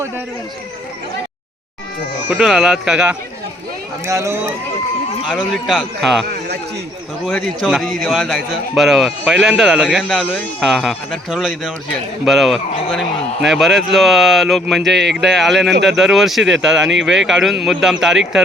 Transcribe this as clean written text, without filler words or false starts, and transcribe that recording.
दरवर्षी. कुठून आलात काका? आम्ही आलो आरवली टाक. भरपूर वर्षाची इच्छा होती देवाला जायचं. बरोबर, पहिल्यांदाच आलात का? पहिल्यांदा आलोय. हां हां आता ठरवलं की दरवर्षी यायचं. दोघांनी मिळून. नाही, बरेच लोक म्हणजे एकदा आल्यानंतर दरवर्षीच येतात आणि वेळ काढून मुद्दाम तारीख.